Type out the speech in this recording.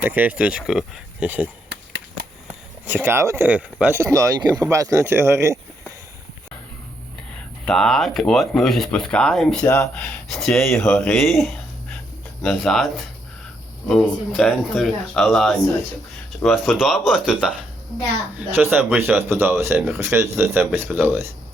Таку штучку. Цікаво тобі? Бачиш, новеньке побачили на цій горі. Так, от ми вже спускаємося з цієї гори назад у центр Аланії. У вас сподобалось тут? Да. Що саме більше вас сподобалося, Еміку? Скажіть, що саме більше сподобалось?